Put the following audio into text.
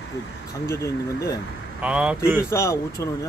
그 감겨져 있는 건데 아, 되게 싸. 5,000원이야.